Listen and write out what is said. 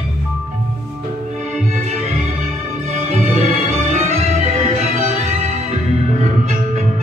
(no speech)